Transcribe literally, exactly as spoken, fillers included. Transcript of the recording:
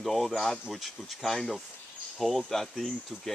All that, which, which kind of hold that thing together.